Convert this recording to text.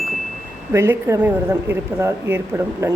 வெள்ளிக்கிழமை விரதம் இருப்பதால் ஏற்படும்.